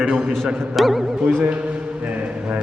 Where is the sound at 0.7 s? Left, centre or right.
Centre.